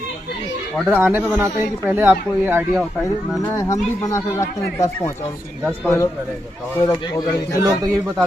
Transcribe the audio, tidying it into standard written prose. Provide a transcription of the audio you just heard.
Order आने पे बनाते हैं कि पहले आपको ये आइडिया होता है? नहीं, हम भी बना कर रखते हैं 10-5 और 10-5 कोई लोग ऑर्डर। कुछ लोग तो ये भी बता।